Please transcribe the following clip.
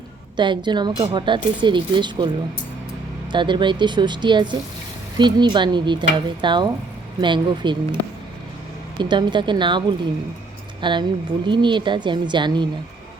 তো একজন আমাকে হঠাৎ এসে রিকোয়েস্ট করলো, তাদের বাড়িতে ষষ্ঠী আছে, ফিরনি বানিয়ে দিতে হবে, তাও ম্যাঙ্গো ফিরনি। কিন্তু আমি তাকে না বলিনি, আর আমি বলিনি এটা যে আমি জানি না।